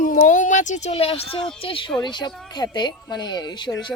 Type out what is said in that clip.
মৌমাছি চলে আসছে হচ্ছে সরিষা খেতে, মানে সরিষা।